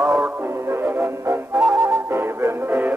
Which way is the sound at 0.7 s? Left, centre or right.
Right.